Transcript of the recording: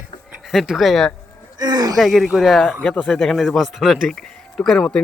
টুকাইয়া টুকাইগিরি করে গেতাছে। দেখেন এই যে বস্তাটা ঠিক টুকাইয়ের মতো।